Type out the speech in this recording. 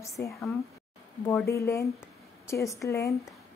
से हम body length, chest length.